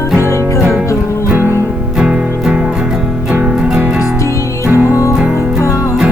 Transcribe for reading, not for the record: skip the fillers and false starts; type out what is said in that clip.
Bagay ka doon. Estilo mo.